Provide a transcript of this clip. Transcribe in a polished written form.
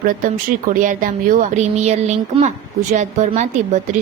પ્રથમ શ્રી ખોડિયારધામ યુવા પ્રીમિયર લીગમાં ગુજરાતભરમાંથી 32.